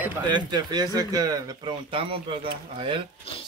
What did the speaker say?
Fíjese que le preguntamos, ¿verdad? A él.